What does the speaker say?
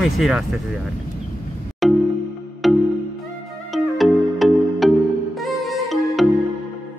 इसी रास्ते से जा रहे हैं।